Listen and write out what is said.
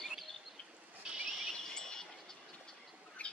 (no speech)